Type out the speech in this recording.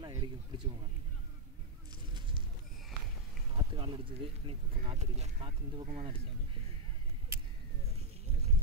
எரிக்கும், பிடிச்சிக்கோங்க. காற்று கால் அடிச்சது. இன்னைக்கு இப்போ காற்று அடிக்கல. காற்று இந்த பக்கமாக தான் அடிச்சாங்க.